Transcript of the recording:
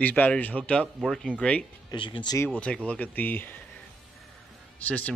These batteries hooked up, working great. As you can see, we'll take a look at the system.